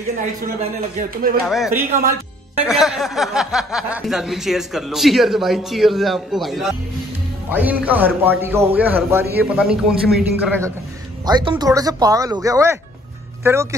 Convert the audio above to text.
Night suit में पहनने लग गए तुम्हें फ्री का माल। आदमी चीयर्स कर लो। चीयर्स भाई, चीयर्स है आपको भाई। भाई इनका हर पार्टी का हो गया, हर बार ये पता नहीं कौन सी मीटिंग करने जाते हैं। भाई तुम थोड़े से पागल हो गए। ओए तेरे को।